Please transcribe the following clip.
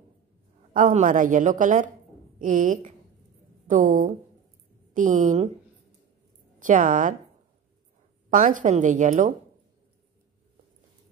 अब हमारा yellow colour 1 2 3 4 5 फंदे येलो।